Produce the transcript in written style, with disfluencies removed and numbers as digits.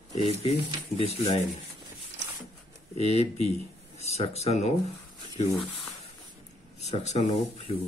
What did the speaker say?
AB, this line AB, suction of fluid, suction of fluid.